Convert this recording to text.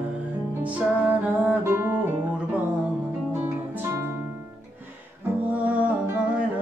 Mən sənə qurban.